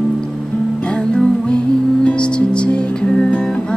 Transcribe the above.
And the wings to take her.